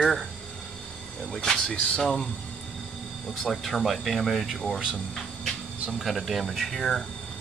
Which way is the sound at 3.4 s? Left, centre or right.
Centre.